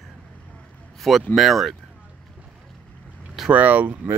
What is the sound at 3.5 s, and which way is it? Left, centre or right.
Speech, right.